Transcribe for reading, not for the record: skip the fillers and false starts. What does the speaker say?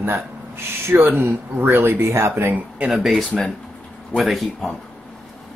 And that shouldn't really be happening in a basement with a heat pump.